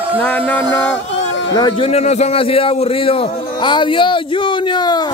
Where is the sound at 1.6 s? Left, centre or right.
Left.